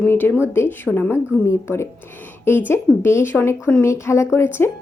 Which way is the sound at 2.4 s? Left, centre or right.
Left.